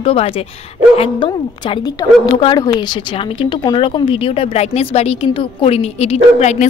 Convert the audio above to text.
বাজে, একদম চারিদিকটা অন্ধকার হয়ে এসেছে। আমি কিন্তু কোনো রকম ভিডিওটা ব্রাইটনেস বাড়িয়ে কিন্তু করিনি, এডিটও ব্রাইটনেস।